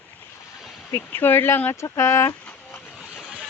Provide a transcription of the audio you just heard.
Picture lang at saka.